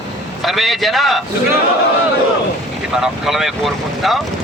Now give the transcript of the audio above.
Survey జన, ఇది మన ఒక్కలమే కోరుకుంటున్నాం.